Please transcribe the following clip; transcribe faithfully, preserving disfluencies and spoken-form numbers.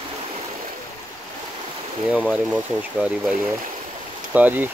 ये हमारे मौसम शिकारी भाई हैं। उस्ताद जी।